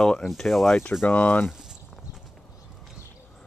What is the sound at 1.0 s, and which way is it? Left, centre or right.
Speech, left.